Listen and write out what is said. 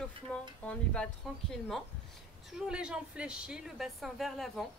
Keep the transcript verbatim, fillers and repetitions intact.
Échauffement, on y va tranquillement. Toujours les jambes fléchies, le bassin vers l'avant.